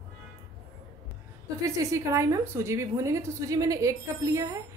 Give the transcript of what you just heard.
तो फिर से इसी कढ़ाई में हम सूजी भी भूनेंगे। तो सूजी मैंने 1 कप लिया है।